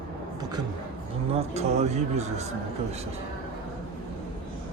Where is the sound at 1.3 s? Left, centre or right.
Right.